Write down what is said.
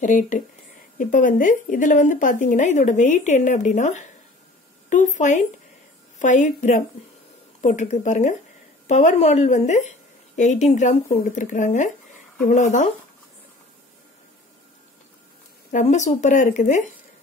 Rate. இப்போ வந்து இதில் வந்து பார்த்தீங்கன்னா இதோட வெயிட் என்ன அப்படின்னா 2.5 கிராம் போட்டிருக்கு பாருங்க. பவர் மாடல் வந்து 18 கிராம் கொடுத்துருக்குறாங்க. இவ்வளோதான். ரொம்ப சூப்பராக இருக்குது.